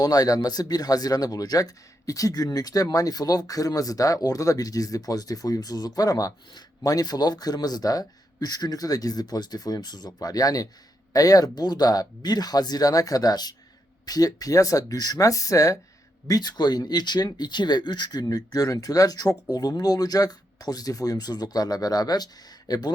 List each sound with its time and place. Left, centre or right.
0.0 s speech: left
16.2 s speech: left